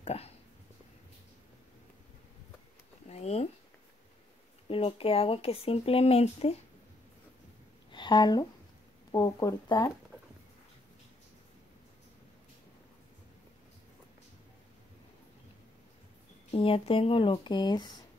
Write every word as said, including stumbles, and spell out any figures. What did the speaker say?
Acá. Ahí. Y lo que hago es que simplemente jalo, puedo cortar. Y ya tengo lo que es.